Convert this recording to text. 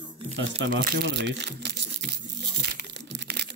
First time I've seen one of these.